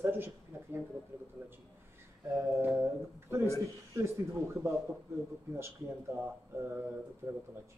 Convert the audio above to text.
Message'u się podpina klienta, do którego to leci. Który z tych dwóch chyba podpinasz klienta, do którego to leci?